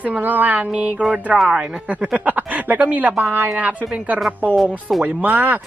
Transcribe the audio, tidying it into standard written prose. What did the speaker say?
ซิมันลานมีกระดรายนะ แล้วก็มีระบายนะครับ ชุดเป็นกระโปรงสวยมาก